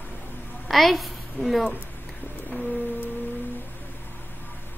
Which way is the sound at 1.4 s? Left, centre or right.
Left.